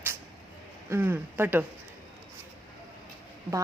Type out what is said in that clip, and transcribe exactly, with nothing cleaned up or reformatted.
పట్టు.